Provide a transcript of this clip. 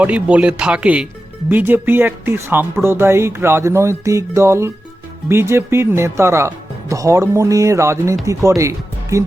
বলে থাকে, বিজেপি একটি সাম্প্রদায়িক রাজনৈতিক দল, বিজেপির নেতারা ধর্ম নিয়ে রাজনীতি করে। কিন্তু।